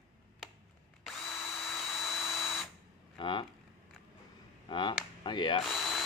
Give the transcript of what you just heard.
Đó. Đó, nó vậy á.